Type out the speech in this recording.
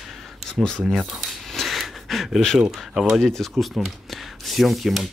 Смысла нет. Решил овладеть искусством съемки и монтажа.